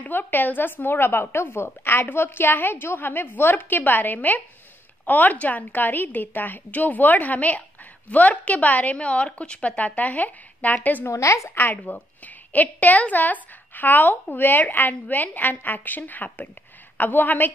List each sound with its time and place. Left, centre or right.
0.0 s a woman's voice: left
11.1 s a woman's voice: left
11.5 s a woman's voice: left